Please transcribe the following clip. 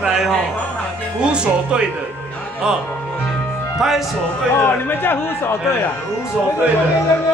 来吼，鼓手队的，哦，拍手队的。哦，你们叫鼓手队啊？鼓手队的。